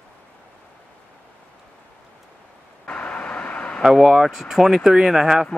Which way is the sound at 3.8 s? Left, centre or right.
Centre.